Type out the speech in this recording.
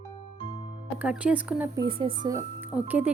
Cut చేసుకున్న pieces ఒకే.